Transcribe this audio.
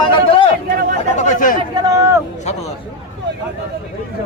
কত কইছেন? 7,000।